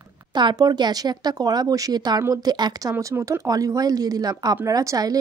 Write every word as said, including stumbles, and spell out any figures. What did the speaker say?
তারপর গ্যাসে একটা কড়া বসিয়ে তার মধ্যে এক চামচ মতন অলিভ অয়েল দিয়ে দিলাম। আপনারা চাইলে।